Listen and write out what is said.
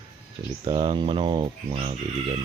Salitang manok, mga kaibigan.